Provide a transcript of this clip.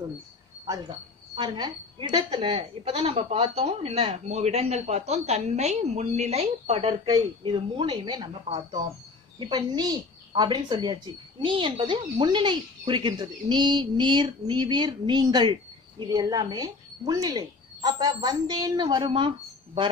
சொல். அதுதான் பாருங்க. இடத்துல இப்பதான் நம்ம பார்த்தோம் என்ன, மூவிடங்கள் பார்த்தோம். தன்மை, முன்னிலை, படர்க்கை, இது மூணையுமே நம்ம பார்த்தோம். இப்ப நீ அப்படின்னு சொல்லியாச்சு. நீ என்பது முன்னிலை குறிக்கின்றது. நீ, நீர், நீவீர், நீங்கள், இது எல்லாமே முன்னிலை. அப்ப வந்தேன்னு வருமா?